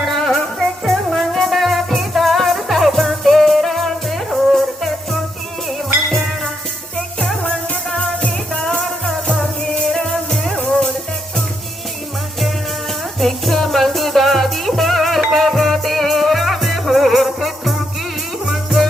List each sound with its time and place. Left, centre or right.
0.0 s music: centre
9.2 s music: centre
13.1 s music: centre